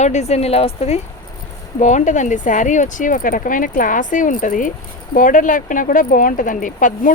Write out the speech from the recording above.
Design ఇలా వస్తుంది, బాగుంటుందండి. శారీ వచ్చి ఒక రకమైన క్లాసీ ఉంటుంది. బార్డర్ లేకపోయినా కూడా బాగుంటుందండి. 13.